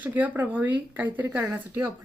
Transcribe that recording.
किंवा प्रभावी काहीतरी करण्यासाठी वापरतात.